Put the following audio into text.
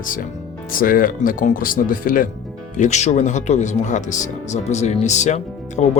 Це не конкурсне дефіле. Якщо ви не готові змагатися за призові місця або